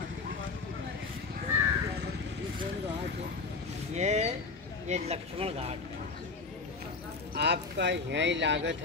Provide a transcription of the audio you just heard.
ये लक्ष्मण घाट है। आपका यही लागत।